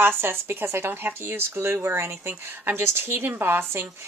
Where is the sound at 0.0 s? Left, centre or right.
Right.